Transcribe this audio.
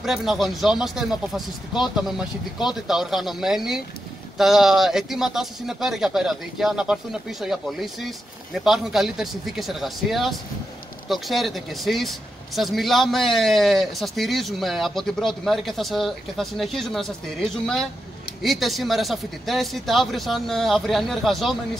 Πρέπει να αγωνιζόμαστε με αποφασιστικότητα, με μαχητικότητα, οργανωμένοι. Τα αιτήματά σας είναι πέρα για πέρα δίκαια, να πάρθουν πίσω οι απολύσεις, να υπάρχουν καλύτερες συνθήκες εργασίας. Το ξέρετε κι εσείς. Σας μιλάμε, σας στηρίζουμε από την πρώτη μέρα και θα συνεχίζουμε να σας στηρίζουμε, είτε σήμερα σαν φοιτητές, είτε αύριο σαν αυριανοί εργαζόμενοι.